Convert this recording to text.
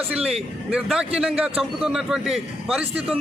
నిర్దాక్షిణ్యంగా చంపుతున్నటువంటి పరిస్థితి.